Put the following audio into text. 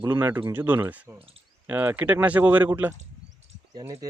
Bloom नायट्रोकिंगचे दोन वेळेस. कीटकनाशक वगैरे कुठलं? यांनी ते.